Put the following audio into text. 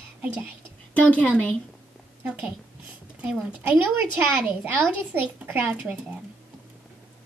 I died. Don't kill me. Okay. I won't. I know where Chad is. I'll just, like, crouch with him.